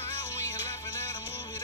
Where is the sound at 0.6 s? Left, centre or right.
Left.